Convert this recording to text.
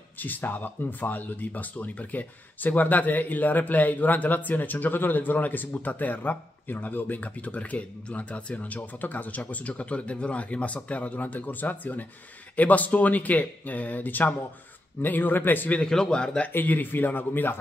Ci stava un fallo di Bastoni, perché se guardate il replay durante l'azione c'è un giocatore del Verona che si butta a terra. Io non avevo ben capito perché durante l'azione, non ci avevo fatto caso, c'è questo giocatore del Verona che è rimasto a terra durante il corso dell'azione e Bastoni che diciamo in un replay si vede che lo guarda e gli rifila una gomitata.